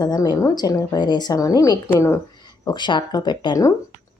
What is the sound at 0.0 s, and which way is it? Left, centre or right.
A woman's voice, left.